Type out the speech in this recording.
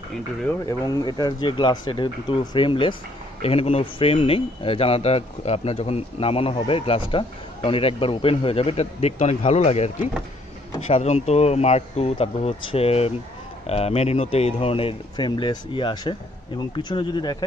Interior. এবং এটার যে গ্লাসটা, এটা কিন্তু ফ্রেমলেস, এখানে কোনো ফ্রেম নেই। জানালাটা আপনার যখন নামানো হবে গ্লাসটা, তখন এটা একবার ওপেন হয়ে যাবে। এটা দেখতে অনেক ভালো লাগে আর কি। সাধারণত মার্ক 2, তারপর হচ্ছে মেরিনোতে এই ধরনের ফ্রেমলেস ইয়ে আসে। এবং পিছনে যদি দেখাই।